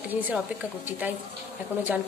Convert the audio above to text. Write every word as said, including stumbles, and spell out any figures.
জিনিসের অপেক্ষা করছি, তাই এখনও চান।